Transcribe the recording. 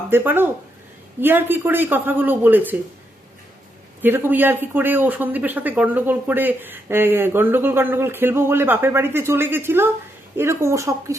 ভাবতে পারো? ইয়ার কি করে এই কথাগুলো বলেছে? যেরকম ইয়ার কি করে ও সন্দীপের সাথে গন্ডগোল করে গন্ডগোল গন্ডগোল খেলবো বলে বাপের বাড়িতে চলে গেছিল, এরকম ও সবকিছু।